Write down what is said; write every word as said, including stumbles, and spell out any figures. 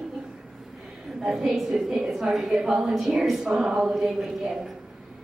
That takes it, it's hard to get volunteers on a holiday weekend.